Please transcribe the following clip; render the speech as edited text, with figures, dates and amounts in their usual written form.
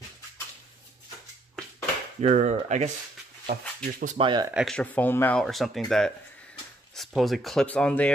I guess you're supposed to buy an extra phone mount or something that supposedly clips on there.